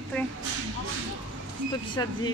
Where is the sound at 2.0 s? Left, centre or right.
Centre.